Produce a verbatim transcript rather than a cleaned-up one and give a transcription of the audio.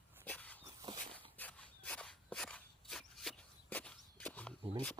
นี่มัน